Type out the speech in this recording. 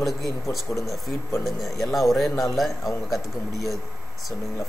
உங்களுக்கு இன்புட்ஸ் கொடுங்க, ஃபீட் பண்ணுங்கள். எல்லாம் ஒரே நாளில் அவங்க கற்றுக்க முடியாது, சொல்லுங்களா?